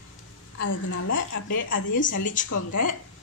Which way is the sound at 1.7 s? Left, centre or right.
Left.